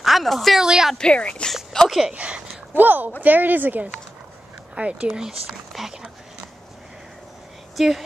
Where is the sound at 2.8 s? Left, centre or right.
Right.